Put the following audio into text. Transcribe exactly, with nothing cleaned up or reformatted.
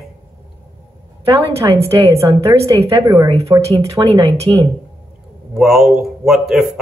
Valentine's Day is on Thursday, February fourteenth, twenty nineteen. Well, what if